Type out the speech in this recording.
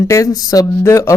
શબ્દ.